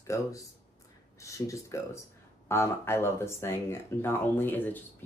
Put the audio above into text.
Goes. She just goes. I love this thing. Not only is it just